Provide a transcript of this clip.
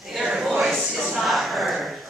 Their voice is not heard.